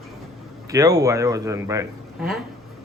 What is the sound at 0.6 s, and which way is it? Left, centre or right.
A man's voice, centre.